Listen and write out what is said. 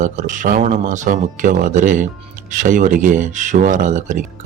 ಶ್ರಾವಣ ಮಾಸ ಮುಖ್ಯವಾದರೆ ಶೈವರಿಗೆ, ಶಿವಾರಾಧಕರಿಗೆ.